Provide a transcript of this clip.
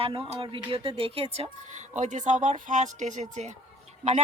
জানো, আমার ভিডিওতে দেখেছো, ওই যে সবার ফার্স্ট এসেছে। মানে।